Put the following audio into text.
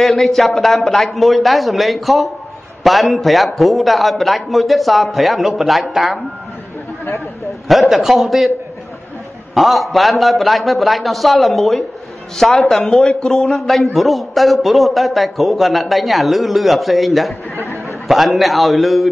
លនេះចាប់ផ្ដើមផ្ដាច់មួយដែរ សំឡេងខុស ប៉ិនប្រាប់គ្រូថាឲ្យផ្ដាច់មួយទៀត សល់5 នោះផ្ដាច់តាមហិតតែខុសទៀត។ អបានឲ្យផ្ដាច់មក ផ្ដាច់ដល់សល់តែមួយ សល់តែមួយ គ្រូនឹងដេញព្រោះទៅព្រោះទៅ តែគ្រូគាត់ណាដេញអាលឺលឺអាផ្សេងដែរ ប្អិនអ្នកឲ្យលឺ។